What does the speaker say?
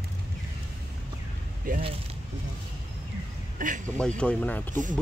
ល្បីចុយម្នាក់ផ្ទុះ។